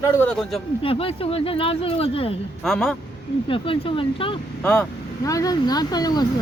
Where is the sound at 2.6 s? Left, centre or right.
Centre.